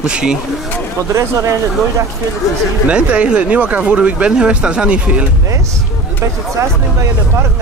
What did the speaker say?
Misschien. Maar er is er eigenlijk nooit echt veel te zien. Nee, het eigenlijk niet, want ik heb vorige week ben geweest, dat is niet veel. Nee, is een beetje hetzelfde dat je in de park.